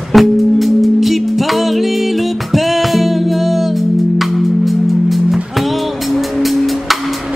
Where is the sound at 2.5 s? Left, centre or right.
Centre.